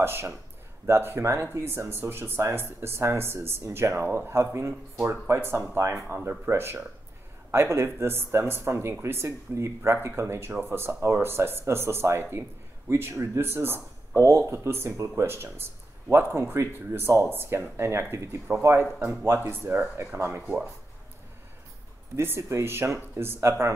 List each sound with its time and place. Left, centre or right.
0.0 s speech: right
22.1 s speech: right